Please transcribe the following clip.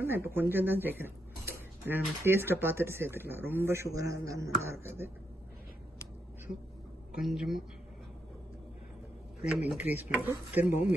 நான் இப்போ கொஞ்சம் தான் சேர்க்குறேன். ஏன்னா நம்ம டேஸ்ட்டை பார்த்துட்டு சேர்த்துக்கலாம். ரொம்ப சுகராக இருந்தாலும் நல்லா இருக்காது. ஸோ கொஞ்சமாக ஃப்ளேம் இன்க்ரீஸ் பண்ணிட்டு திரும்பவும்.